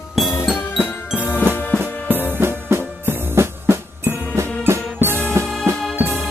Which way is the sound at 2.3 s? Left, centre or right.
Right.